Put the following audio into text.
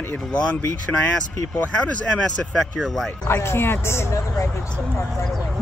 In Long Beach, and I ask people, how does MS affect your life? I can't.